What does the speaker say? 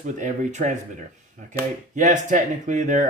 With every transmitter. Okay, yes, technically there